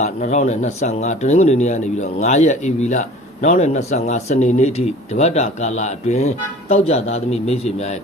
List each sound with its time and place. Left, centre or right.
0.0 s speech: left